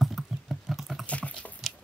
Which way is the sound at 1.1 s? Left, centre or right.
Centre.